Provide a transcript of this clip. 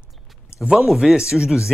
Vamos ver se os